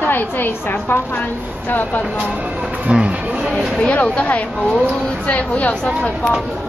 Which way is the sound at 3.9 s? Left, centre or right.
Left.